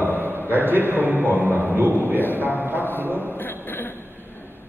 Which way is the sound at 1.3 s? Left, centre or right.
Left.